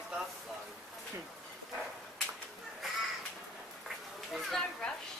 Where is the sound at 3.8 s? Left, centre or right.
Centre.